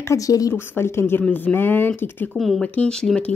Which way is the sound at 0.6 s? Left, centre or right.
Left.